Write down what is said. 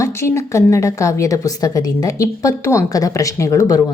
ಪ್ರಾಚೀನ ಕನ್ನಡ ಕಾವ್ಯದ ಪುಸ್ತಕದಿಂದ 20 ಅಂಕದ ಪ್ರಶ್ನೆಗಳು ಬರುವ.